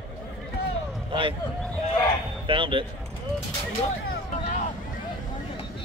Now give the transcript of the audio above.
I found it.